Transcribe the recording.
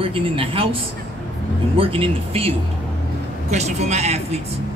Working in the house and working in the field. Question for my athletes.